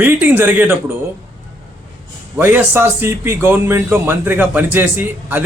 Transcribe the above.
Meeting జరిగేటప్పుడు వైఎస్ఆర్సీపీ గవర్నమెంట్లో మంత్రిగా పనిచేసి అదే.